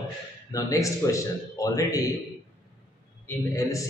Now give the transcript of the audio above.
Now next question. Already in LC.